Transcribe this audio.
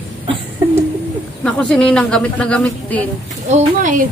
Naku, si Ninang gamit na gamit din. Oo nga eh.